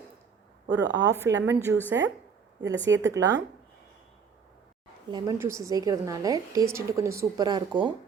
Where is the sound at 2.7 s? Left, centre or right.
Right.